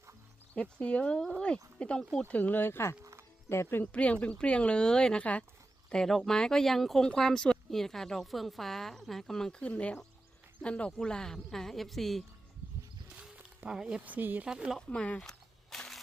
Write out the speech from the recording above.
FC เอ้ยไม่ต้องพูดถึงเลยค่ะ แดดเปรี้ยงๆเปรี้ยงๆเลยนะคะ แต่ดอกไม้ก็ยังคงความสวยนี่นะคะ ดอกเฟื่องฟ้านะกำลังขึ้นแล้ว นั่นดอกกุหลาบนะ FC ป่า FC ลัดเลาะมา